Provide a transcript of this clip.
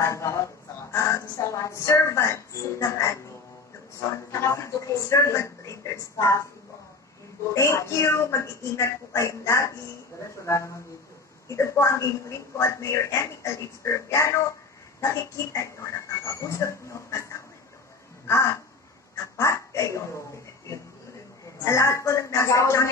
Servants ng ating lungsod. Servant leaders natin po. Thank you. Mag-iingat po kayong lagi. Ito po ang inyong lingkod, Mayor Emi Calixto Rubiano. Nakikita nyo, nakakausap nyo, kasama nyo. At tapat kayo. Sa lahat po ng nasa